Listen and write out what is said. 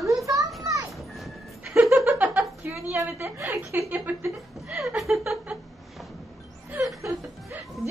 三昧。急にやめて、急にやめて。